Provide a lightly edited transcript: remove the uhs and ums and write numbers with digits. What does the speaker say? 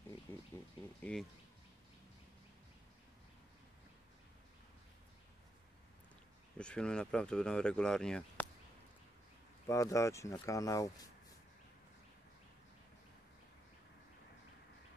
I już filmy naprawdę będą regularnie wpadać na kanał.